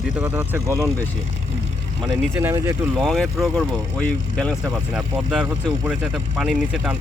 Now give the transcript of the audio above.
দ্বিতীয় কথা হচ্ছে গলন বেশি, মানে নিচে নামে যে একটু লং এ থ্রো করবো ওই ব্যালেন্সটা পাচ্ছি না। আর পদ্মার হচ্ছে উপরে চাইতে পানির নিচে টান।